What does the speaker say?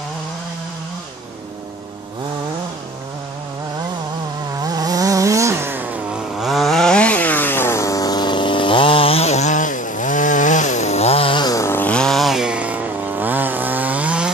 (no speech)